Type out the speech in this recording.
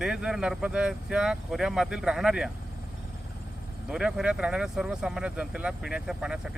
ते जर नर्मदाच्या खोऱ्यामधील राहणाऱ्या, दोऱ्या खोऱ्यात राहणाऱ्या सर्वसामान्य जनतेला पिण्याच्या पाण्यासाठी.